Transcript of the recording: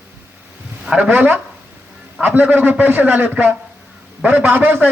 अरे बोला, आपल्याकडे खूप पैसे झालेत का? बरं, बाबासाहेब.